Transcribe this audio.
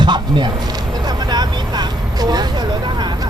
ขับเนี่ย ธรรมดามีสามตัวไม่ใช่เหรอทหารอะ